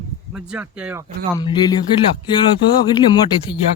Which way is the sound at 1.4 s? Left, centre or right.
Centre.